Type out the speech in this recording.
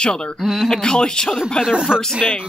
other and call each other by their first name.